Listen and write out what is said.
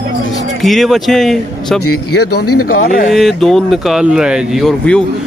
कीरे बच्चे हैं ये सब जी। ये दोंदी निकाल रहा है, ये दोंद निकाल रहा है जी। और व्यू।